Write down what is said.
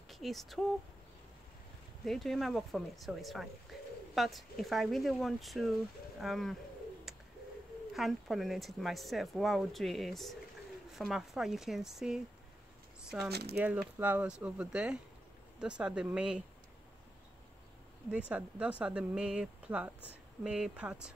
It's tall. They're doing my work for me, so it's fine. But if I really want to hand pollinate it myself, what I would do is, from afar you can see some yellow flowers over there. Those are the May. Those are the May part.